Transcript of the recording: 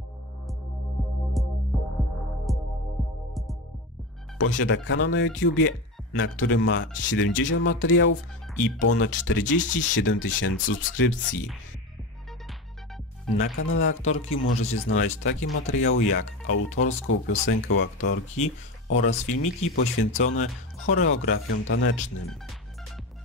Posiada kanał na YouTubie, na którym ma 70 materiałów i ponad 47 tysięcy subskrypcji. Na kanale aktorki możecie znaleźć takie materiały jak autorską piosenkę aktorki oraz filmiki poświęcone choreografiom tanecznym.